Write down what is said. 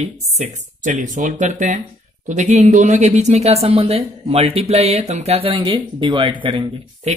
6। चलिए सोल्व करते हैं। तो देखिए इन दोनों के बीच में क्या संबंध है, मल्टीप्लाई है, तो हम क्या करेंगे, डिवाइड करेंगे, ठीक।